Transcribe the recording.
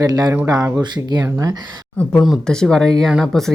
എല്ലാവരും കൂടെ ആഘോഷിക്കുകയാണ്. അപ്പോൾ മുത്തശ്ശി പറയുകയാണ്, അപ്പോൾ